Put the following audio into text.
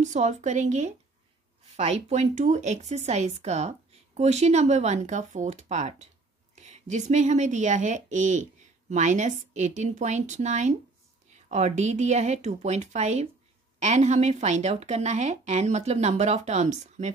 Solve करेंगे 5.2 exercise का question number 1 का फोर्थ पार्ट, जिसमें हमें दिया है a -18.9 और d दिया है 2.5। n हमें फाइंड आउट करना है, n मतलब number of terms हमें।